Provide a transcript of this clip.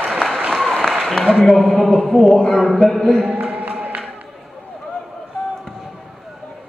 Coming off number 4, Aaron Bentley.